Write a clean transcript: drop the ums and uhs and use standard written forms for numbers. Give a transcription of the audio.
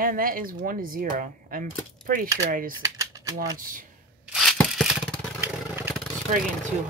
And that is 1-0. I'm pretty sure I just launched Spriggan too